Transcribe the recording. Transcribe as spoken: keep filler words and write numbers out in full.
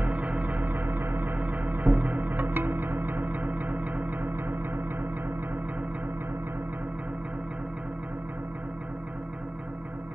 (no speech)